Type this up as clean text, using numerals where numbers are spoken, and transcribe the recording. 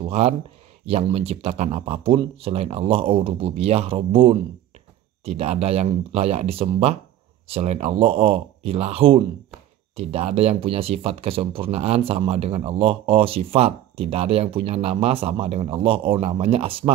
Tuhan yang menciptakan apapun selain Allah, oh rububiyah Rabbun. Tidak ada yang layak disembah selain Allah, oh ilahun. Tidak ada yang punya sifat kesempurnaan sama dengan Allah, oh sifat. Tidak ada yang punya nama sama dengan Allah, oh namanya asma.